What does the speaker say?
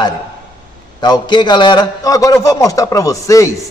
Tá ok, galera? Então agora eu vou mostrar para vocês.